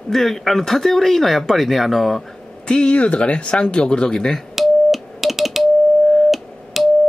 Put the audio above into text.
で、縦振れいいのはやっぱりね、TU とかね、3機送るときね。